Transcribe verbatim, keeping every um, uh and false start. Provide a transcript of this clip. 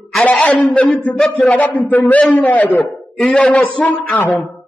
Calaa ahlilmeyiti dadkii laga dhintay loo yimaado, iyo wa suncahum.